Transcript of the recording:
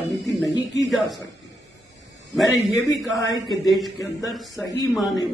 राजनीति नहीं की जा सकती। मैंने ये भी कहा है कि देश के अंदर सही मायने।